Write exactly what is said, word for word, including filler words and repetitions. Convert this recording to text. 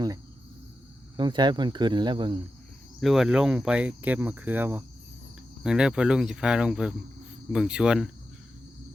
เลย สงสัยเพิ่นขึ้นแล้วเบิ่ง หรือว่าลงไปเก็บมะเขือบ่ เบิ่งเด้อพ่อลุงสิพาลงไป เบิ่งสวน